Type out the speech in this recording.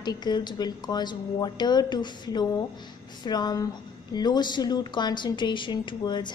Particles will cause water to flow from low solute concentration towards